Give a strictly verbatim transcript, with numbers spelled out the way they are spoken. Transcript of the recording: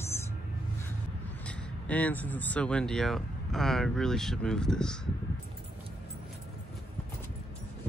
And since it's so windy out, I really should move this.